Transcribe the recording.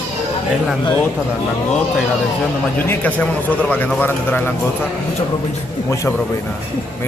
Es langosta, la langosta y la atención nomás. Junior, ¿qué hacemos nosotros para que no paren de traer langosta? Mucha propina. Mucha propina.